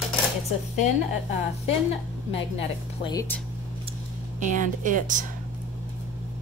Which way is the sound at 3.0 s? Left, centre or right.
Centre.